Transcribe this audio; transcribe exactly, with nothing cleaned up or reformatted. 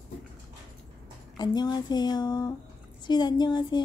안녕하세요. 스윗 안녕하세요.